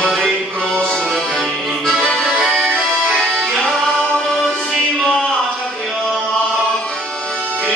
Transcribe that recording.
Vei proslăvi. Cheamă ziua cea grea.